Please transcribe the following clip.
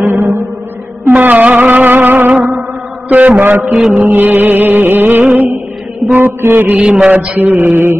মা তোমাকে নিয়ে বুকেরই মাঝে।